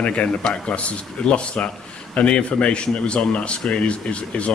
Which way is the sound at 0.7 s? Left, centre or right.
Left.